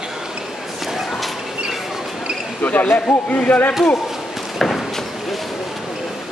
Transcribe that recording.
Use your left hook, use your left hook.